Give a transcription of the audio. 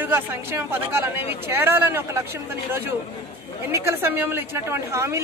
సంక్షేమ పథకాలు అనేవి చేరాలని ఒక లక్ష్యంతో ఈరోజు ఎన్నికల సమయంలో ఇచ్చినటువంటి హామీలు.